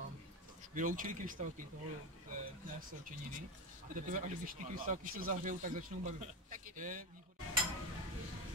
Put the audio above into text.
Vyloučili krystalky té sloučeniny a teprve až když ty krystalky se zahřejou, tak začnou barvit. To je výhoda.